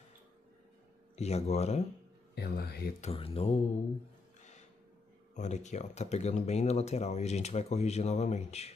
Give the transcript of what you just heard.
E agora ela retornou. Olha aqui, ó, tá pegando bem na lateral e a gente vai corrigir novamente.